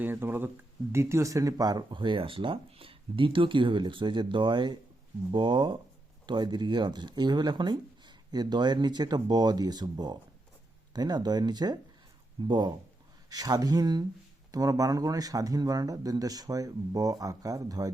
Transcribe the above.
তোমরা তো দ্বিতীয় শ্রেণী পার হয়ে আসলা, দ্বিতীয় কীভাবে লিখছো? এই যে দয় ব তয় দীর্ঘ, এইভাবে লেখো নেই? এই যে দয়ের নিচে একটা ব দিয়েছো, ব, তাই না? দয়ের নিচে ব। স্বাধীন তোমরা বানান করো নাই? স্বাধীন বানানটা দন্তের ছয় ব আকার ধয়।